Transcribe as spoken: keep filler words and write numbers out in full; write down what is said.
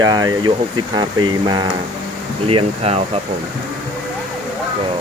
ยายอายุ หกสิบห้า ปีมาเลี้ยงข้าวครับผม ก็